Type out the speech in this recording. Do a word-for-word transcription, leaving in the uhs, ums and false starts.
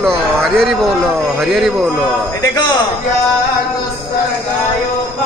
ହରି ହରି ବୋଲ, ହରି ହରି ବୋଲ। ଦେଖ।